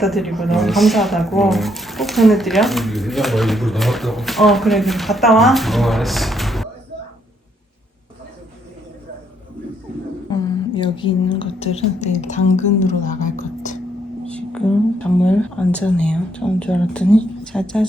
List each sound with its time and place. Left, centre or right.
0.0 s speech: centre
10.2 s a woman's voice: centre
14.3 s speech: centre